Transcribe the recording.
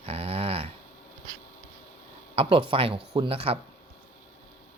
อัปโหลดไฟล์ของคุณนะครับ